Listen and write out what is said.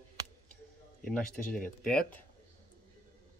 1495.